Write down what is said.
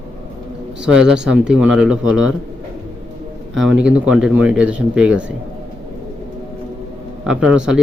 6000 something ওনার হলো follower. উনি কিন্তু কন্টেন্ট মনিটাইজেশন পেয়ে গেছে। আপনারাও চালিয়ে।